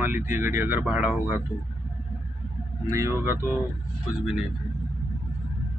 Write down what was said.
लेती है गाड़ी, अगर भाड़ा होगा तो, नहीं होगा तो कुछ भी नहीं फिर।